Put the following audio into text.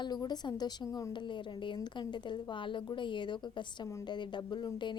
వాళ్ళు కూడా సంతోషంగా ఉండలేరండి. ఎందుకంటే వాళ్ళకు కూడా ఏదో ఒక కష్టం ఉంటుంది. డబ్బులు ఉంటేనే.